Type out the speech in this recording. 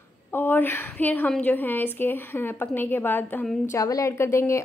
और फिर हम जो है इसके पकने के बाद हम चावल ऐड कर देंगे।